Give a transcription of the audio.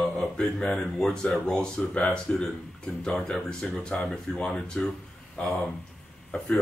A big man in Woods that rolls to the basket and can dunk every single time if he wanted to. I feel